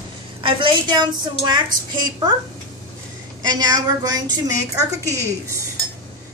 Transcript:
I've laid down some wax paper, and now we're going to make our cookies.